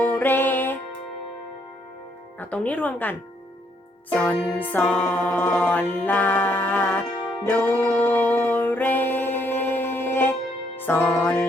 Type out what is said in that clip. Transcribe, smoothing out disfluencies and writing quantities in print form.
เร เอาตรงนี้รวมกัน ซอนซอนลาโด เร ซอน